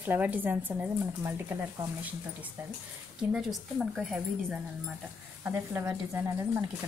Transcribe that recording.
Flower designs అనేది మనకు multi colour combination తోటి ఇస్తారు. కింద చూస్తే మనకు హెవీ డిజైన్ అనమాట. అదే ఫ్లవర్ డిజైన్ అనేది మనకి ఇక్కడ.